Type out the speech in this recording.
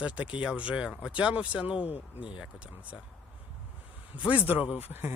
Все ж таки я вже отямився, ну, ні, як отямився. Виздоровив.